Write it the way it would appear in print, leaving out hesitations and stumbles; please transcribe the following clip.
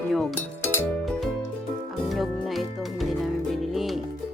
Nyog. Ang nyog na ito hindi namin binili.